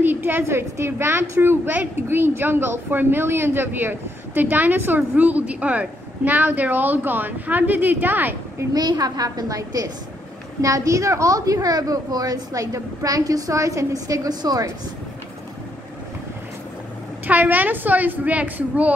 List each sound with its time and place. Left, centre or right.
0.0 s a woman's voice: right
8.7 s a woman's voice: right
17.3 s a woman's voice: right